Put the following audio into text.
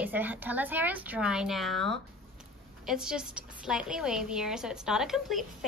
So Tella's hair is dry now. It's just slightly wavier, so it's not a complete